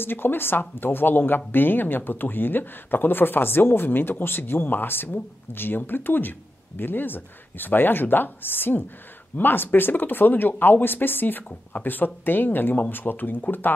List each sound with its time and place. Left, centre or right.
0.0 s speech: left